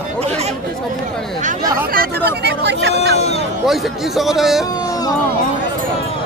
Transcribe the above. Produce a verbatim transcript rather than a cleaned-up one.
ଉଠେଇଛି, ଉଠେଇ ସବୁ ପାଣି। ପଇସା କି କଥା ଏ?